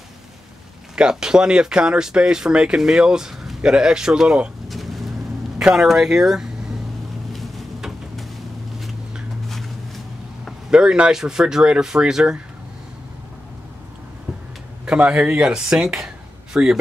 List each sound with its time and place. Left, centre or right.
0.9 s speech: centre
7.3 s a sound: centre
10.7 s speech: centre
14.9 s speech: centre